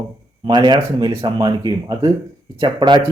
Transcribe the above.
മലയാള സിനിമയിൽ സമ്മാനിക്കുകയും അത് ചപ്പടാച്ചി.